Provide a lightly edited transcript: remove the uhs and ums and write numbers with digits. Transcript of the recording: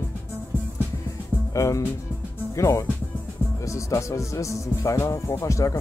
Genau, es ist das, was es ist. Es ist ein kleiner Vorverstärker.